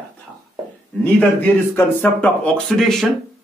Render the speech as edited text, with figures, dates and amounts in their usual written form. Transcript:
था। Neither there is concept of oxidation.